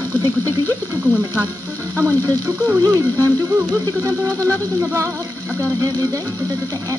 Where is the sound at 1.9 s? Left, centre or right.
Right.